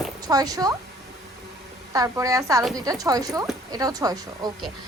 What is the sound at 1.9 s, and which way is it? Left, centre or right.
A woman's voice, centre.